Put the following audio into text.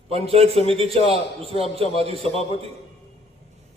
पंचायत समितीच्या दुसऱ्या आमच्या माजी सभापती.